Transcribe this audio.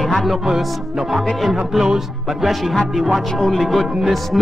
Had no purse, no pocket in her clothes, but where she had the watch, only goodness knows.